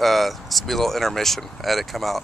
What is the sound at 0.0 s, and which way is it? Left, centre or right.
Speech, centre.